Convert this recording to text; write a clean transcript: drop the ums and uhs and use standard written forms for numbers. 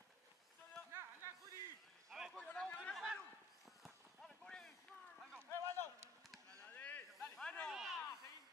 Andá, andá, Curi. Dale, Curi. Dale, mano.